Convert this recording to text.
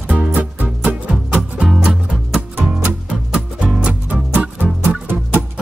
(no speech)